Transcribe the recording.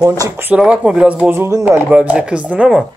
Ponçik kusura bakma, biraz bozuldun galiba, bize kızdın ama.